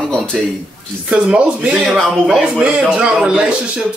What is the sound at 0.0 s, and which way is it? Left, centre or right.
Speech, centre.